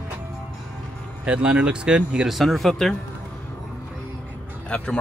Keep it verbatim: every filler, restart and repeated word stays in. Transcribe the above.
Headliner looks good. You got a sunroof up there. Aftermarket.